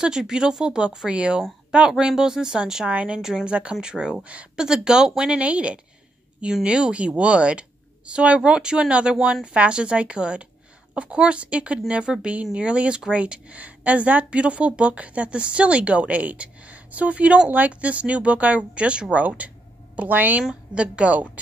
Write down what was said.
Such a beautiful book for you, about rainbows and sunshine and dreams that come true, but the goat went and ate it. You knew he would. So I wrote you another one fast as I could. Of course, it could never be nearly as great as that beautiful book that the silly goat ate. So if you don't like this new book I just wrote, blame the goat.